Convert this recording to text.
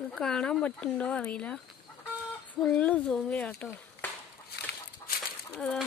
കാണാൻ പറ്റുന്നുണ്ടോ അറിയില്ല. ഫുള്ള് സൂമിയാട്ടോ. അതാ.